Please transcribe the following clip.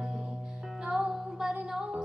Nobody knows.